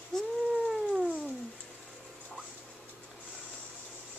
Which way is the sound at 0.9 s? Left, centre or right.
Right.